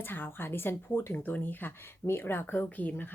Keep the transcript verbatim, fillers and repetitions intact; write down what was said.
เช้าค่ะ ดิฉันพูดถึงตัวนี้ค่ะ Miracle Cream นะคะ